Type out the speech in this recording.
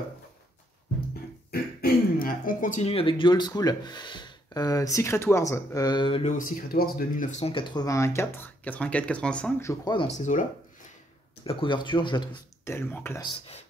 On continue avec du old school. Secret Wars, le Secret Wars de 1984, 84-85 je crois, dans ces eaux-là. La couverture, je la trouve tellement classe.